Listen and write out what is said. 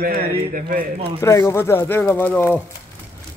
Prego, votate una mano.